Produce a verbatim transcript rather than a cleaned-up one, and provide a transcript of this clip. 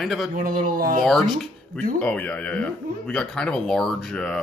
Kind of a You want a little uh, large. Do? Do? We, oh yeah, yeah, yeah. Mm-hmm. We got kind of a large uh,